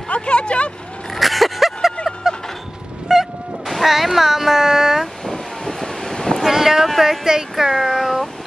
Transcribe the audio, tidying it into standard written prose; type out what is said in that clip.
I'll catch up. Hi, Mama. Hello, birthday girl.